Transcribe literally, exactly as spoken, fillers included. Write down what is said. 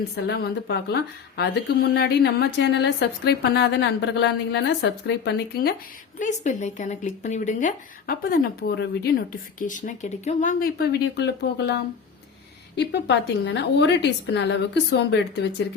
எல்லாம் வந்து பார்க்கலாம். அதுக்கு முன்னாடி நம்ம சேனலை சப்ஸ்கிரைப் பண்ணாத நண்பர்களாக இருந்தீங்களா சப்ஸ்கிரைப் பண்ணிக்கோங்க. ப்ளீஸ் பெல் ஐக்கானை கிளிக் பண்ணி விடுங்க. அப்போதான் நான் போகிற வீடியோ நோட்டிஃபிகேஷனாக கிடைக்கும். வாங்க இப்போ வீடியோக்குள்ளே போகலாம். இப்போ பார்த்தீங்கன்னா ஒரு டீஸ்பூன் அளவுக்கு சோம்பு எடுத்து வச்சிருக்கேன்.